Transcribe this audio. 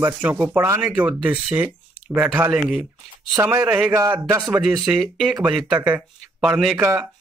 बच्चों को पढ़ाने के उद्देश्य से बैठा लेंगे। समय रहेगा 10 बजे से 1 बजे तक पढ़ने का।